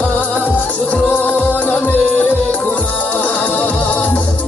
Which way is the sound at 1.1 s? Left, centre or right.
Left.